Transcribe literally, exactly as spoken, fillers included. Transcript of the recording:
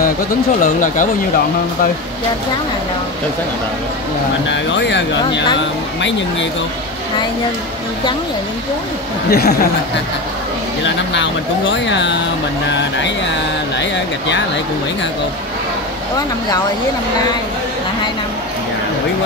Có tính số lượng là cỡ bao nhiêu đoàn không Tư? Trên sáu ngàn đoàn. Trên sáu ngàn đoàn luôn. Dạ. Mình gói gồm mấy nhân gì cô? Hai nhân, nhân trắng và nhân chuối. Vậy là năm nào mình cũng gói mình đãi lễ Rạch Giá, lễ cụ Nguyễn hả cô? Có năm rồi với năm nay là hai năm. Dạ, quý quá.